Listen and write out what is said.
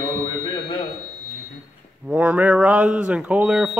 All the way up here now. Warm air rises and cold air falls.